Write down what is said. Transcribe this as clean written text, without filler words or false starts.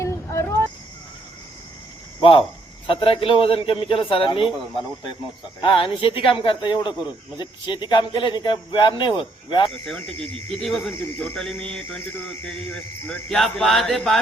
रोज. Wow, 17 kilo वजन कमी केलं सरांनी. मला उठता येत नव्हतं सकाळी. हा, आणि शेती काम करता एवढं करून, म्हणजे शेती काम केलं नाही काय व्यायाम नाही होत, व्यायाम. 70 kg. किती वजन कमी केलं? टोटली मी 22 kg. क्या बात आहे.